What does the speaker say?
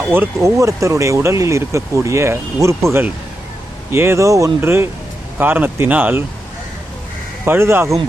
ஒவ்வொருத்தருடைய உடலில் இருக்கக்கூடிய உறுப்புகள் ஏதோ ஒன்று காரணத்தினால் பழுதாகும்.